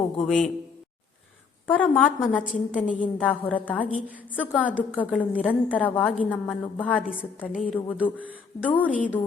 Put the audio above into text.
ಹೋಗುವೆ. ಪರಮಾತ್ಮನ ಚಿಂತನೆಯಿಂದ ಹೊರತಾಗಿ ಸುಖ ದುಃಖಗಳು ನಿರಂತರವಾಗಿ ನಮ್ಮನ್ನು ಬಾಧಿಸುತ್ತಲೇ ಇರುವುದು. ದೂರಿ.